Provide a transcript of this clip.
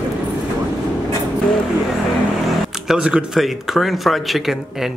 That was a good feed. Korean fried chicken and